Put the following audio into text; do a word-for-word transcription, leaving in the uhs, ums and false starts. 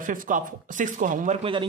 Fifth को आप six को होमवर्क में करेंगे।